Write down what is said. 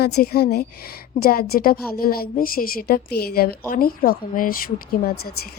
মাছ এখানে, যার যেটা ভালো লাগবে সে সেটা পেয়ে যাবে। অনেক রকমের শুটকি মাছ আছে।